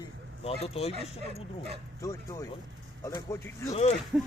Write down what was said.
Ну, а то той віз чи то був другий? Той. Але хочуть.